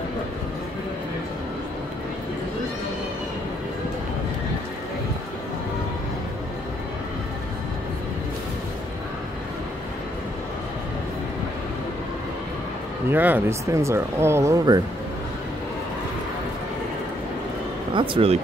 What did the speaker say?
Yeah, these things are all over. That's really